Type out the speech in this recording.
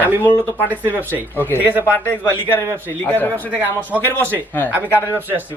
আমি মূলত পাটেক্সের ব্যবসায়ী, ঠিক আছে, পাটেক্স বা লিকারের ব্যবসায়ী। লিকারের ব্যবসা থেকে আমার শখের বসে আমি কাঠের ব্যবসায় আসছি।